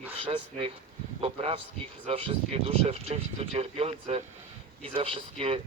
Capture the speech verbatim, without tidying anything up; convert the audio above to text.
I chrzestnych Poprawskich, za wszystkie dusze w czyśćcu cierpiące i za wszystkie.